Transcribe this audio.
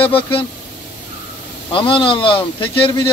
Bakın. Aman Allah'ım, teker bile.